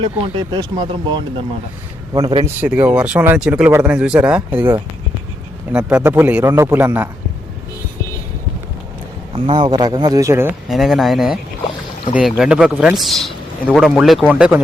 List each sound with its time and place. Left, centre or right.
0.0 s speech: centre
2.6 s a man's voice: centre
5.7 s speech: centre
9.3 s a man's voice: right; by 14.6 s centre